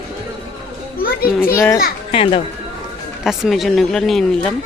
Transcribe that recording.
এগুলো হ্যাঁ দাও, তাসমির জন্য এগুলো নিয়ে নিলাম।